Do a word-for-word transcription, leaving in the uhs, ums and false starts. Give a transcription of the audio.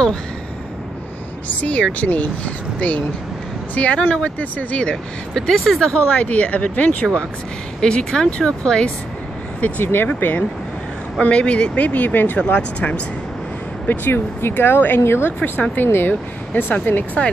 Sea urchin-y thing. See, I don't know what this is either. But this is the whole idea of adventure walks, is you come to a place that you've never been, or maybe that maybe you've been to it lots of times, but you, you go and you look for something new and something exciting.